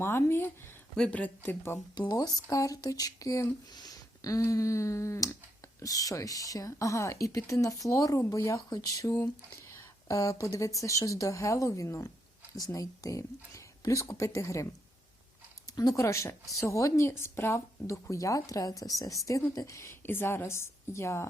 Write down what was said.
Мамі, вибрати бабло з карточки. Що ще? Ага, і піти на Флору, бо я хочу подивитися щось до Геловіну знайти. Плюс купити грим. Ну, коротше, сьогодні справ дохуя, треба це все встигнути. І зараз я.